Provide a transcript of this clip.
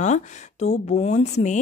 तो बोन्स में।